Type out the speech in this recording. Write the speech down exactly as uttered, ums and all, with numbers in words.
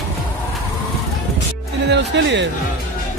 उसके लिए।